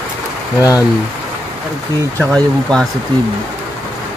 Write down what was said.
Ayan. Tsaka yung positive.